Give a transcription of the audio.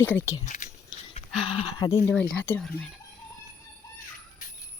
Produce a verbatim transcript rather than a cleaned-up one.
കളിക്കുകയാണ്. അതെന്റെ വല്ലാത്തൊരു ഓർമ്മയാണ്.